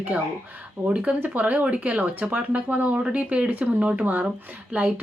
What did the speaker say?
ഓടിക്കാവൂ. ഓടിക്കുകയെന്ന് വെച്ചാൽ പുറകെ ഓടിക്കുകയല്ല, ഒച്ചപ്പാടുണ്ടാക്കുമ്പോൾ അത് ഓൾറെഡി പേടിച്ച് മുന്നോട്ട് മാറും. ലൈറ്റ്.